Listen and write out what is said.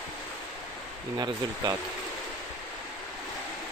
І на результат.